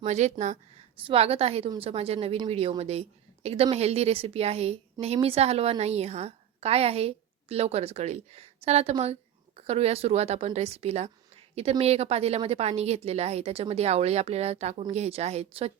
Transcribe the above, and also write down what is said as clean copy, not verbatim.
मजेत ना? स्वागत आहे तुमचं माझ्या नवीन व्हिडिओमध्ये. एकदम हेल्दी रेसिपी आहे, नेहमीचा हलवा नाही आहे हा. काय आहे लवकरच कळेल. चला तर मग करूया सुरुवात आपण रेसिपीला. इथं मी एका पातेल्यामध्ये पाणी घेतलेलं आहे, त्याच्यामध्ये आवळे आपल्याला टाकून घ्यायचे आहेत. स्वच्छ.